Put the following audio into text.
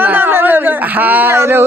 হায় রে।